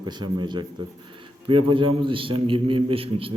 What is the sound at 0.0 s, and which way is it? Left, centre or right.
A man's voice, centre.